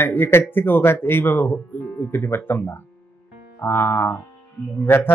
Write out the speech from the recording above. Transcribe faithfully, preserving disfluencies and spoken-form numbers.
এ কাজ থেকে ও কাজ এইভাবে করতে পারতাম না। ব্যথা।